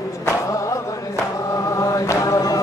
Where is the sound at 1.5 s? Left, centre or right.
Left.